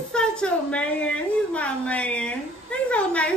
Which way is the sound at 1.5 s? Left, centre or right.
Centre.